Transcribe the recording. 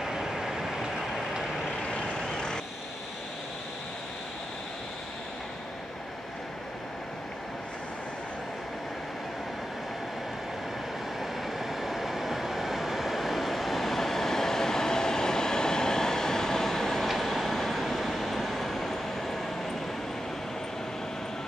(no speech)